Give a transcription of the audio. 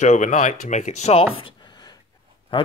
Overnight to make it soft.